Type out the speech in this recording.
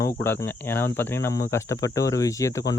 கூடாதுங்க. ஏன்னா வந்து பார்த்திங்கன்னா நம்ம கஷ்டப்பட்டு ஒரு விஷயத்தை கொண்டு.